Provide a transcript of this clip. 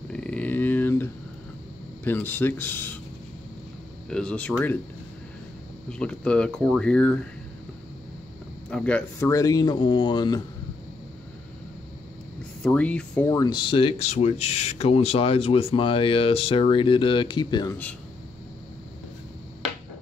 And pin 6 is a serrated. Let's look at the core here. I've got threading on 3, 4, and 6, which coincides with my serrated key pins.